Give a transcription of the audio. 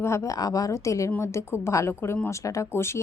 এভাবে আবারও তেলের মধ্যে খুব ভালো করে মশলাটা কষিয়ে।